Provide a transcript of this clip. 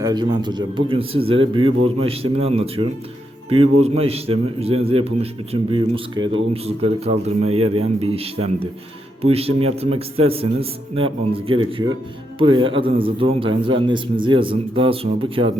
Ercüment Hoca. Bugün sizlere büyü bozma işlemini anlatıyorum. Büyü bozma işlemi üzerinize yapılmış bütün büyü, muska ya da olumsuzlukları kaldırmaya yarayan bir işlemdir. Bu işlemi yaptırmak isterseniz ne yapmanız gerekiyor? Buraya adınızı, doğum tarihinizi, anne isminizi yazın. Daha sonra bu kağıdın